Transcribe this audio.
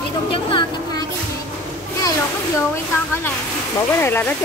Chị tung trứng 120 cái gì? Cái này luộc nó vừa nguyên con khỏi làm. Bộ cái này là nó.